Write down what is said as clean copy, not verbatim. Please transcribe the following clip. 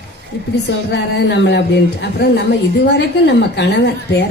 இப்படி சொல்றாரு நம்மளை அப்படின்ட்டு. அப்புறம் நம்ம இதுவரைக்கும் நம்ம கணவன் பேர்.